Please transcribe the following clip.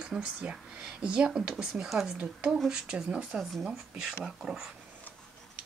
Усміхнувсь я. Я доусміхавсь до того, що з носа знов пішла кров.